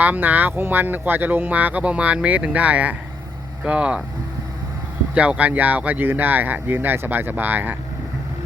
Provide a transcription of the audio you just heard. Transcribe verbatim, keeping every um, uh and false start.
ความหนาของมันกว่าจะลงมาก็ประมาณเมตรหนึ่งได้ฮะ ก็ เจ้าการยาวก็ยืนได้ฮะ ยืนได้สบายๆฮะ